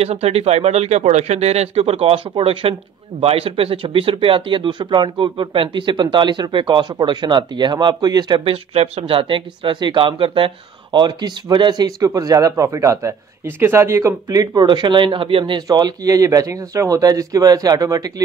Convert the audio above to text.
हम 35 मॉडल का प्रोडक्शन दे रहे हैं, इसके ऊपर cost of production 22 रुपये से 26 रुपये आती है। दूसरे प्लांट के ऊपर 35 से 45 रुपये cost of production आती है। हम आपको ये step by step समझाते हैं किस तरह से ये काम करता है और किस वजह से इसके ऊपर ज़्यादा प्रॉफिट आता है। इसके साथ ये complete production line अभी हमने इंस्टॉल की है। ये बैचिंग सिस्टम होता है जिसकी वजह से ऑटोमेटिकली।